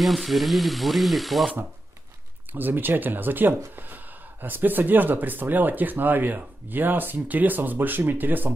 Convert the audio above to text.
Сверлили, бурили, классно, замечательно. Затем спецодежда представляла Техноавиа. Я с интересом, с большим интересом